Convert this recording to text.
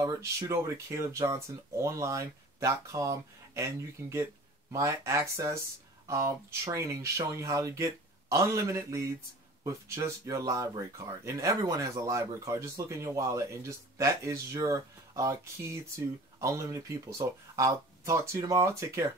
Shoot over to calebjohnsononline.com and you can get my access training showing you how to get unlimited leads with just your library card. And everyone has a library card. Just look in your wallet and just that is your key to unlimited people. So I'll talk to you tomorrow. Take care.